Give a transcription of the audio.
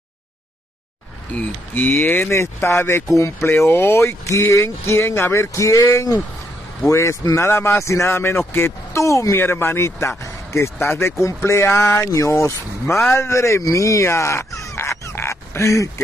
¿Y quién está de cumple hoy? ¿Quién? ¿Quién? A ver, ¿quién? Pues nada más y nada menos que tú, mi hermanita, que estás de cumpleaños. ¡Madre mía!